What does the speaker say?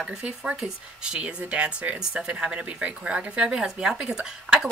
For, because she is a dancer and stuff, and having to be very choreography of it has me happy because I could.